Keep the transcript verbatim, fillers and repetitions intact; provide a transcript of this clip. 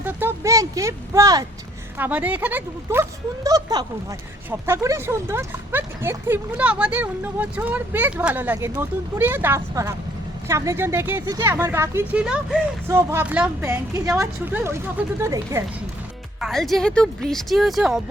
তো ব্যাংকে, বাট আমাদের এখানে দুটো সুন্দর ঠাকুর হয়, সব ঠাকুরই সুন্দর, বাট এর থিমগুলো আমাদের অন্য বছর বেশ ভালো লাগে। নতুন করে দাসপাড়া সামনের জন দেখে এসেছে, আমার বাকি ছিল, সো ভাবলাম ব্যাংকে যাওয়ার ছুটোয় ওই ঠাকুর দুটো দেখে আসি। কাল যেহেতু বৃষ্টি হয়েছে।